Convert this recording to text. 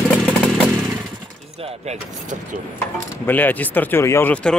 Пизда, опять стартер. Блять, и стартер. Я уже второй.